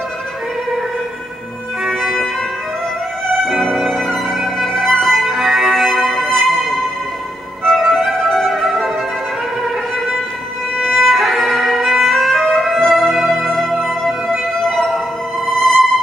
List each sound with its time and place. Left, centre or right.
1.9 s music: centre
3.7 s violin: centre
5.2 s music: centre
7.8 s music: centre
9.6 s violin: centre
12.8 s music: centre